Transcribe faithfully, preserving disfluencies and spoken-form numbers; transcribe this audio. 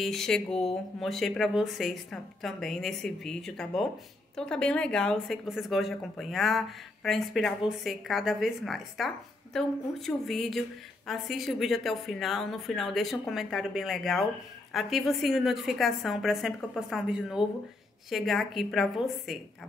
Chegou, mostrei pra vocês tam-, também nesse vídeo, tá bom? Então tá bem legal, eu sei que vocês gostam de acompanhar, pra inspirar você cada vez mais, tá? Então curte o vídeo, assiste o vídeo até o final, no final deixa um comentário bem legal, ativa o sininho de notificação pra sempre que eu postar um vídeo novo, chegar aqui pra você, tá